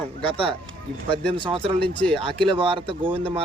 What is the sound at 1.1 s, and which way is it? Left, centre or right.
Speech, centre.